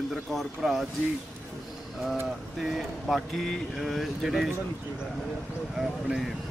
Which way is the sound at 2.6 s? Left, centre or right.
Centre.